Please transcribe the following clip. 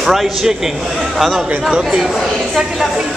Fried chicken. Ah, no, Kentucky. Kentucky La.